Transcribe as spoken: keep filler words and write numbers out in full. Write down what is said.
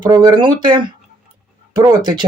Провернути проти.